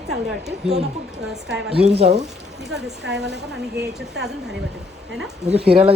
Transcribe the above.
चांगले वाटते. तो नको स्कायवाला. घेऊन जाऊ. मी चालते स्कायवाला पण आणि हे याच्यात तर अजून भारी वाटेल, है ना? म्हणजे फिरायला.